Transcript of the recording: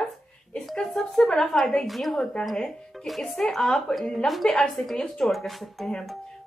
इसका सबसे बड़ा फ़ायदा ये होता है कि इसे आप लंबे अरसे के लिए स्टोर कर सकते हैं।